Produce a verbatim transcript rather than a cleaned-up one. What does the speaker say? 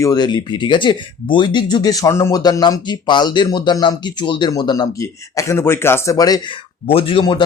লিপি, ঠিক আছে। বৈদিক যুগে স্বর্ণ মুদ্রার নাম কি? পালদের মুদ্রার নাম কি? চোলদের মুদ্রার নাম কি? এখানে পরীক্ষা আসতে পারে। বৈদিক মুদ্রা।